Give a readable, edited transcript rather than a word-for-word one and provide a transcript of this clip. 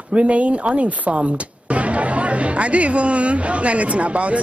remain uninformed. I didn't even know anything about.